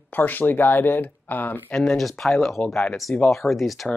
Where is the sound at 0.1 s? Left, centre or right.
Left.